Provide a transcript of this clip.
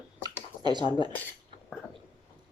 ใส่ช้อนด้วย